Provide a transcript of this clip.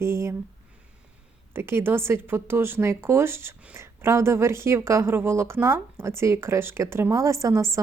Такий досить потужний кущ. Правда, верхівка агроволокна оцієї кришки трималася на